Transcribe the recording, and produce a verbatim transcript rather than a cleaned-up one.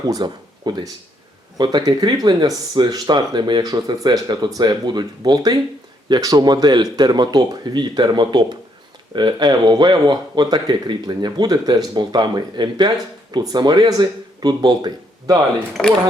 Кузов кудись. Отаке кріплення з штатними, якщо це цешка, то це будуть болти. Якщо модель Термотоп V, Термотоп Evo, Vevo, отаке кріплення буде теж з болтами М п'ять. Тут саморези, тут болти. Далі орган.